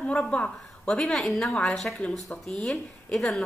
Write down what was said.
مربعة، وبما أنه على شكل مستطيل إذا.